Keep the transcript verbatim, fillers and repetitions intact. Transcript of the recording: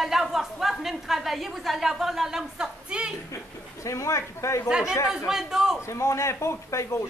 Allez avoir soif, même travailler, vous allez avoir la langue sortie. C'est moi qui paye vos Vous avez chèques. Besoin d'eau. C'est mon impôt qui paye vos